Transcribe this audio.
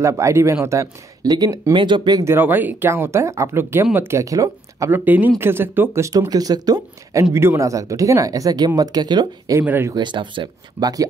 मतलब ID ban होता है। लेकिन मैं जो पैक दे रहा हूँ भाई, क्या होता है, आप लोग गेम मत क्या खेलो, आप लोग ट्रेनिंग खेल सकते हो, कस्टम खेल सकते हो एंड वीडियो बना सकते हो, ठीक है ना। ऐसा गेम मत क्या खेलो, यही मेरा रिक्वेस्ट आपसे। बाकी।